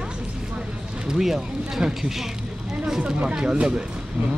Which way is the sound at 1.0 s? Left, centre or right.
Centre.